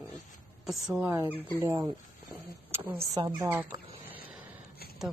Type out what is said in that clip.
Посылает для собак.